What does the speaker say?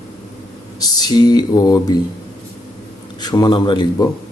COB সমান আমরা লিখব।